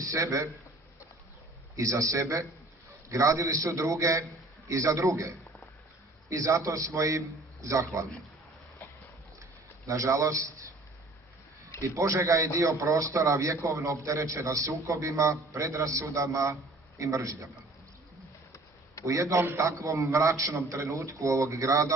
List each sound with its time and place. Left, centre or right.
0.0 s a man's voice: right
1.8 s a man's voice: right
6.3 s a man's voice: right
9.4 s a sound: right
11.8 s a man's voice: right
19.0 s a man's voice: right